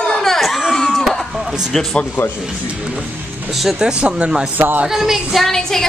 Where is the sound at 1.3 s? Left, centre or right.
Centre.